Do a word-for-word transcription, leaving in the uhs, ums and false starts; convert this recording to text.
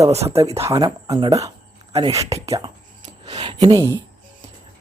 ദിവസത്തെ വിധാനം അങ്ങോട്ട് അനുഷ്ഠിക്കാം. ഇനി.